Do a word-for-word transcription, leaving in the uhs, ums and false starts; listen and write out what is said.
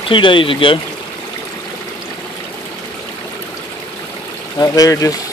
Two days ago. Out there just